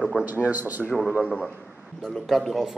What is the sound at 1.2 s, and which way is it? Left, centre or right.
Speech, left.